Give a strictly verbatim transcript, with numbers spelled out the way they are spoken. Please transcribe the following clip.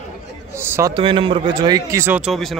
सातवें नंबर पे जो है इक्कीस सौ चौबीस।